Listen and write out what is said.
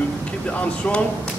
Keep the arm strong.